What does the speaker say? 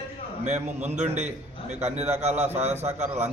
మేము ముందుండి మీకు అన్ని రకాల సహాయ సహకారాలు.